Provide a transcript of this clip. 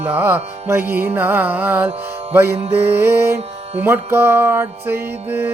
இல்லாமையினால் பயந்தேன் உமட்காட் செய்து.